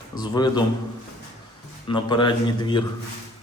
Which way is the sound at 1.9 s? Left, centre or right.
Centre.